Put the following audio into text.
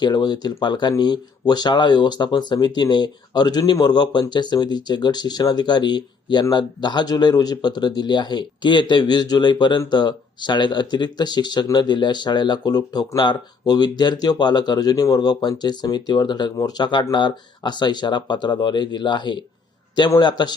केळवद येथील पालकांनी व शाळा व्यवस्थापन समितीने अर्जुनी मोरगाव पंचायत समितीचे गट शिक्षणाधिकारी यांना 10 जुलै रोजी पत्र दिले आहे की येत्या 20 जुलैपर्यंत शाळेत अतिरिक्त शिक्षक न दिल्यास शाळेला कुलूप ठोकणार व विद्यार्थी व पालक अर्जुनी मोरगाव पंचायत समितीवर धडक मोर्चा काढणार असा इशारा पत्राद्वारे दिला आहे. त्यामुळे आता.